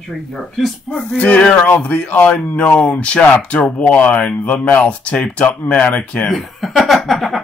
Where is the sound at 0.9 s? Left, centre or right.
Left.